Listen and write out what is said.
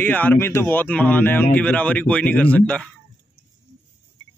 ये आर्मी तो बहुत महान है, उनकी बराबरी कोई नहीं कर सकता।